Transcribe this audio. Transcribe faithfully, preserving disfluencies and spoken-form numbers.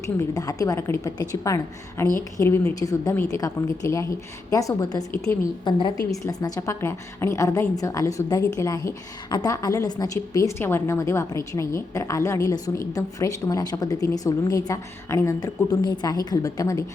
कोथिंबीर, दहा ते बारा कढीपत्त्याची पानं आणि एक हिरवी मिरचीसुद्धा मी इथे कापून घेतलेली आहे. त्यासोबतच इथे मी पंधरा ते वीस लसणाच्या पाकळ्या आणि अर्धा इंच आलंसुद्धा घेतलेलं आहे. आता आलं लसणाची पेस्ट या वरणामध्ये वापरायची नाही आहे, तर आलं आणि लसूण एकदम फ्रेश तुम्हाला अशा पद्धतीने सोलून घ्यायचा आणि नंतर कुटून घ्यायचा आहे खलबत्त्यामध्ये.